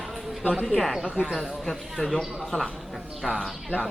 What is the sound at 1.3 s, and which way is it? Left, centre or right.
Speech, centre.